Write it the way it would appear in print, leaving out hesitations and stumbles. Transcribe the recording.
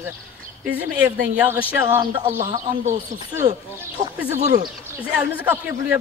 Bizim evdən yağış yağanda Allaha and olsun su, tok bizi vurur. Biz əlimizi qapıya bulaya.